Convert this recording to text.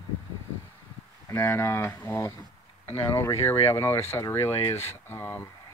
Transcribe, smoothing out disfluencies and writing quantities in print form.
And then over here we have another set of relays.